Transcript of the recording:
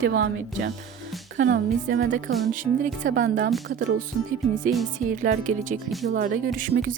Devam edeceğim. Kanalımı izlemede kalın. Şimdilik ise benden bu kadar olsun. Hepinize iyi seyirler. Gelecek videolarda görüşmek üzere.